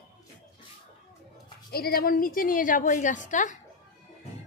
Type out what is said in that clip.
এটা যেমন নিচে নিয়ে যাব এই গাছটা।